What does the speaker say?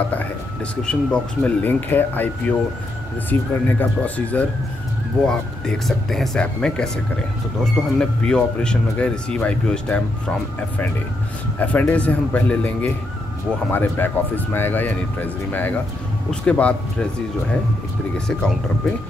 आता है। Description box में लिंक है आईपीओ रिसीव करने का प्रोसीजर, वो आप देख सकते हैं सैप में कैसे करें। तो दोस्तों हमने पीओ ऑपरेशन में गए, receive IPO stamp from F&A। F&A से हम पहले लेंगे, वो हमारे बैक ऑफिस में आएगा यानी ट्रेजरी में आएगा। उसके बाद ट्रेजरी जो है एक तरीके से काउंटर पे।